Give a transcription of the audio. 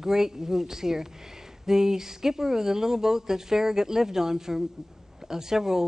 Great roots here. The skipper of the little boat that Farragut lived on for several